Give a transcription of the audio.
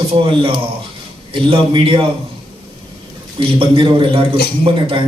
Of all, ಎಲ್ಲ media ಇಲ್ಲಿ ಬಂದಿರೋರು ಎಲ್ಲರಿಗೂ ತುಂಬಾ thanks.